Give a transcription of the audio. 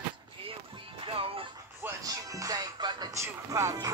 Here we go. What you think about the Tupac?